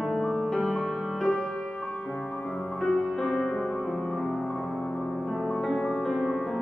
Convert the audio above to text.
(no speech)